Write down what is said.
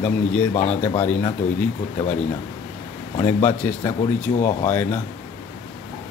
একদম নিজে বানাতে পারি না, তৈরিই করতে পারি না। অনেকবার চেষ্টা করেছি, ও হয় না।